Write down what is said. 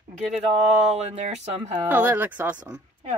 Get it all in there somehow. Oh, that looks awesome.